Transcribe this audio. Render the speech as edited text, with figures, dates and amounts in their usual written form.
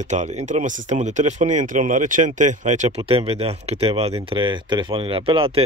Detalii. Intrăm în sistemul de telefonie, intrăm la recente, aici putem vedea câteva dintre telefoanele apelate.